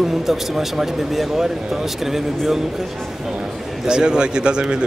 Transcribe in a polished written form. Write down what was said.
Mundo tá acostumado a chamar de Bebê agora, então escrever Bebê ou Lucas. He said like he doesn't really.